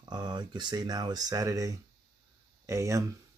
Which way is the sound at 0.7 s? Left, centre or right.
Centre.